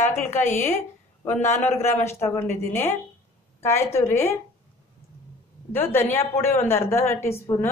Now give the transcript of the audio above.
ಹಾಗಲಕಾಯಿ ಒಂದು 400 ಗ್ರಾಮ್ ಅಷ್ಟು ತಗೊಂಡಿದ್ದೀನಿ. ಕಾಯಿ ತುರಿ, ಇದು ಧನಿಯಾ ಪುಡಿ ಒಂದು ಅರ್ಧ ಟೀ ಸ್ಪೂನು.